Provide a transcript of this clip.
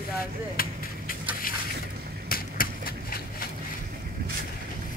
لرزه.